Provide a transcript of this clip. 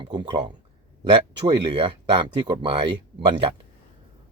คุ้มครอง และช่วยเหลือตามที่กฎหมายบัญญัติ